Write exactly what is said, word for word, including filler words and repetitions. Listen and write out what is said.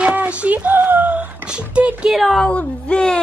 Yeah, she, she did get all of them.